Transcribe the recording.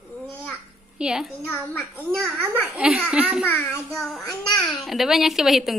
Iya. Ini ama, ini ama, ini ama, ada anak. Ada banyak, coba hitung.